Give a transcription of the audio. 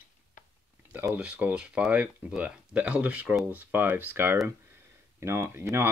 The Elder Scrolls 5, bleh, The Elder Scrolls 5 Skyrim. You know.